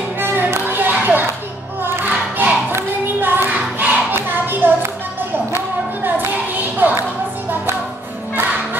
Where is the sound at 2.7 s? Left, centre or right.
Right.